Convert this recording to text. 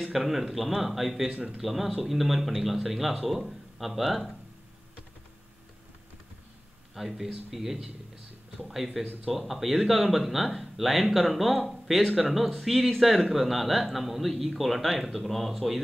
கரண்ட்னு எடுத்துக்கலாமா? ஐ ஃபேஸ்னு எடுத்துக்கலாமா? ஸோ இந்த மாதிரி பண்ணிக்கலாம், சரிங்களா? ஸோ அப்போ I phase PHS, so I phase. So அப்போ எதுக்காகன்னு பார்த்தீங்கன்னா லைன் கரண்ட்டும் ஃபேஸ் கரண்ட்டும் சீரீஸாக இருக்கிறதுனால நம்ம வந்து ஈக்குவலண்ட்டாக எடுத்துக்கிறோம். ஸோ இது.